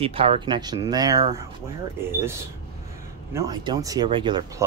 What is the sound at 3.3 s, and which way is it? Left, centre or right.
Speech, centre.